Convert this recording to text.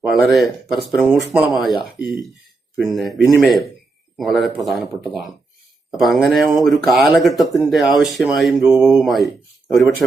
വളരെ പരസ്പരം ഊഷ്മളമായ ഈ വിനിമയം വളരെ പ്രധാനപ്പെട്ടതാണ്. അപ്പൊ അങ്ങനെ ഒരു കാലഘട്ടത്തിന്റെ ആവശ്യമായും രൂപവുമായി ഒരുപക്ഷെ.